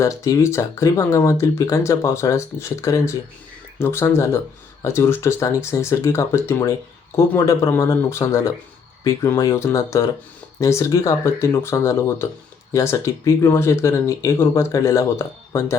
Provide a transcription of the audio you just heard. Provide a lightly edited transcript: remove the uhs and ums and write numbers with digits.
2023च्या खरीप हंगामातील पिकांच्या पावसाळ्यात शेतकऱ्यांचे नुकसान झालं. अतिवृष्टी, स्थानिक नैसर्गिक आपत्तीमुळे खूप मोठ्या प्रमाणात नुकसान झालं. पीक विमा योजना तर नैसर्गिक आपत्ती नुकसान झालं होतं. यासाठी पीक विमा शेतकऱ्यांनी एक रुपयात काढलेला होता. पण.